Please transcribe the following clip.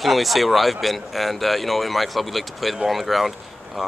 I can only say where I've been, and you know, in my club we like to play the ball on the ground.